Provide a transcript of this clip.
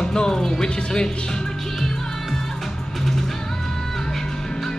Know which is which.